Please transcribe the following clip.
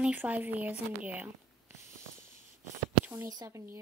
25 years in jail. 27 years.